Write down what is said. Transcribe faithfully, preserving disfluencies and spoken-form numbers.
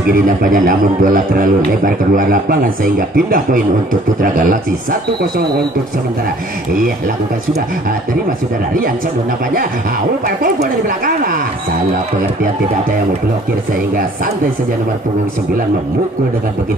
Kiri nampaknya, namun bola terlalu lebar keluar lapangan sehingga pindah poin untuk Putra Galaksi satu kosong untuk sementara. Iya, lakukan sudah, ah, terima saudara Rian Sanu nampaknya, ah, umpan pukul dari belakang, ah, salah pengertian, tidak ada yang memblokir sehingga santai saja nomor punggung sembilan memukul dengan begitu.